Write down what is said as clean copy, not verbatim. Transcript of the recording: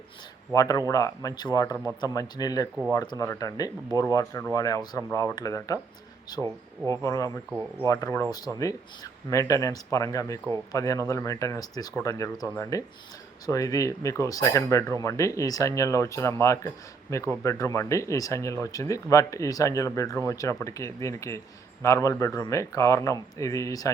Water కూడా మంచి water, మొత్తం మంచినీళ్ళు ఎక్కువ వాడుతున్నారట అండి. బోర్ వాటర్ వాడే అవసరం రావట్లేదట. సో ఓపెన్గా మీకు వాటర్ కూడా వస్తుంది. మెయింటెనెన్స్ పరంగా మీకు 1500 మెయింటెనెన్స్ తీసుకోవడం జరుగుతుందండి. సో ఇది మీకు సెకండ్ బెడ్రూమ్ అండి. ఈశాన్యంలో వచ్చిన మార్క్ మీకు బెడ్రూమ్ అండి. ఈశాన్యంలో వచ్చింది. బట్ ఈశాన్యంలో బెడ్రూమ్ వచ్చినప్పటికీ దీనికి నార్మల్ బెడ్రూమే. కారణం ఇది ఈశాన్య.